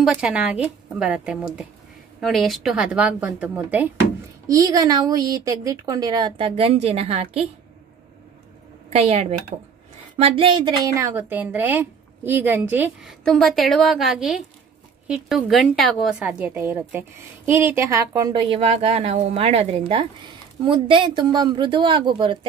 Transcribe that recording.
ತುಂಬ ಚೆನ್ನಾಗಿ ಬರುತ್ತೆ ಮುದ್ದೆ. ನೋಡಿ ಎಷ್ಟು ಹದವಾಗಿ ಬಂತು ಮುದ್ದೆ. ಈಗ ನಾವು ಈ ತೆಗೆದಿಟ್ಕೊಂಡಿರೋ ಗಂಜಿನ ಹಾಕಿ ಕೈಯಾಡಬೇಕು. ಮೊದಲೇ ಇದ್ದರೆ ಏನಾಗುತ್ತೆ ಅಂದರೆ ಈ ಗಂಜಿ ತುಂಬ ತೆಳುವಾಗಿ ಹಿಟ್ಟು ಗಂಟಾಗುವ ಸಾಧ್ಯತೆ ಇರುತ್ತೆ. ಈ ರೀತಿ ಹಾಕ್ಕೊಂಡು ಇವಾಗ ನಾವು ಮಾಡೋದ್ರಿಂದ ಮುದ್ದೆ ತುಂಬ ಮೃದುವಾಗೂ ಬರುತ್ತೆ.